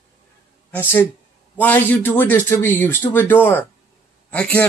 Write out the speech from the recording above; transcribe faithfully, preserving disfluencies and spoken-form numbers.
I said, why are you doing this to me, you stupid door? I can't.